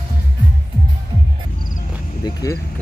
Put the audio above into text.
देखिए।